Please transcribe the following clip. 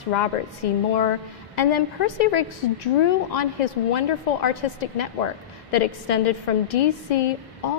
Robert C. Moore, and then Percy Riggs drew on his wonderful artistic network that extended from DC all